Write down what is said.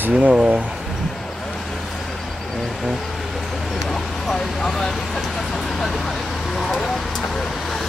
Резиновая. Угу.